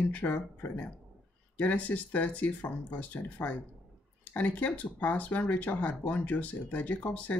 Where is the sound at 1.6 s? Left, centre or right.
Left.